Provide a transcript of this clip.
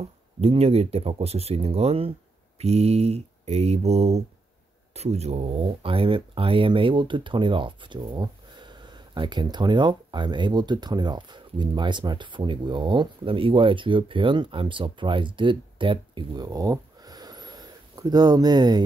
능력일 때 바꿔 쓸 수 있는 건 be able to죠. I am able to turn it off죠. I can turn it off. I'm able to turn it off with my smartphone이고요. 그 다음에 이과의 주요 표현 I'm surprised that 이고요. 그 다음에.